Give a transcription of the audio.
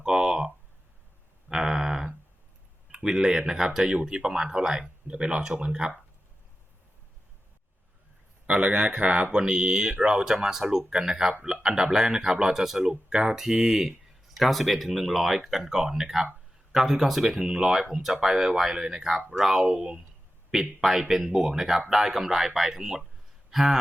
ก็ win rate นะครับจะอยู่ที่ประมาณเท่าไหร่ เดี๋ยวไปรอชมกันครับ เอาละนะครับวันนี้เราจะมาสรุปกันนะครับ อันดับแรกนะครับ เราจะสรุปก้าวที่ 91ถึง100 กันก่อนนะครับก้าวที่ 91ถึง100 ผมจะไปไวๆเลยนะครับ เรา ปิดไปเป็นบวกนะครับ ได้กำไรไปทั้งหมด